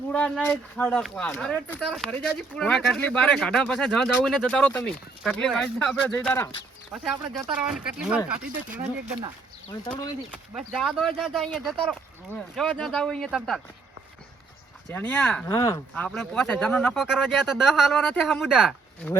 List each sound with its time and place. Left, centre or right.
0.1 s speech: centre
9.8 s speech: centre
10.3 s speech: centre
14.8 s speech: centre